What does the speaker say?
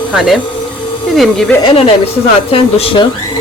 Hani dediğim gibi en önemlisi zaten dışı.